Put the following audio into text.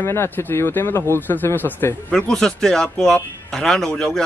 में ना अच्छे चाहिए होते हैं, मतलब होलसेल से भी सस्ते। बिल्कुल सस्ते, आपको आप हैरान हो जाओगे।